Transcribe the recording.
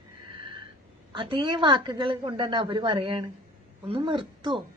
അതേ വാക്കുകൾ കൊണ്ട് തന്നെ അവര് പറയാണ്, ഒന്ന് നിർത്തുവോ?